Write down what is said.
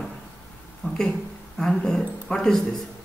Okay, and what is this?